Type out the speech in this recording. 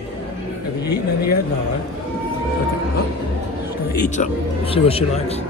Have you eaten any yet? No, right? Okay. Oh, she's going to eat some. See what she likes.